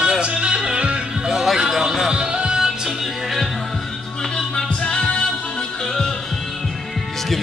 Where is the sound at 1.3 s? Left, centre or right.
Centre.